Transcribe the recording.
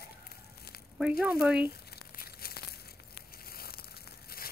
Where you going, Boogie?